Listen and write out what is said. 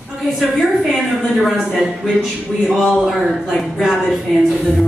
Okay, so if you're a fan of Linda Ronstadt, which we all are like rabid fans of Linda